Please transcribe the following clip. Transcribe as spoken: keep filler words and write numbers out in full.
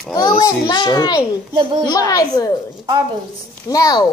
All right, let's see the shirt. Mine. The boots. My boots. Our boots. No.